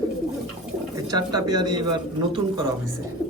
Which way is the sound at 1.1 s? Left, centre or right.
Centre.